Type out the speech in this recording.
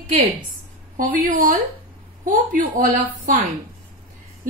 Kids, how are you all? Hope you all are fine.